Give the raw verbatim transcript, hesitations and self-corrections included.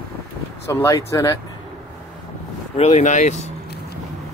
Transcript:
Some lights in it. Really nice.